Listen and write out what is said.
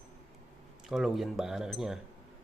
Có lưu danh bạ nè cả nhà.